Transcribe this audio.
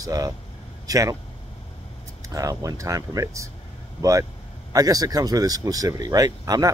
channel when time permits. But I guess it comes with exclusivity, right? I'm not